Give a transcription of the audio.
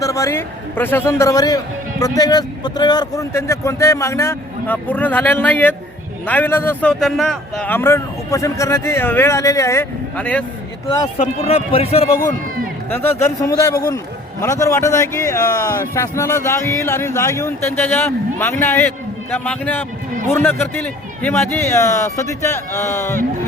दरबारी, प्रशासन दरबारी प्रत्येक वेळेस पत्रव्यवहार करून त्यांच्या कोणत्याही मागण्या पूर्ण झालेल्या नाही आहेत. नाविलाजास्तव त्यांना आमरण उपोषण करण्याची वेळ आलेली आहे आणि हे इथला संपूर्ण परिसर बघून, त्यांचा जनसमुदाय बघून मला तर वाटत आहे की शासनाला जाग येईल आणि जाग येऊन त्यांच्या ज्या मागण्या आहेत त्या मागण्या पूर्ण करतील, ही माझी सदिच्छा.